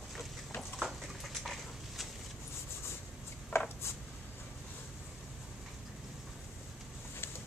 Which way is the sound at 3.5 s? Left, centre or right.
Left.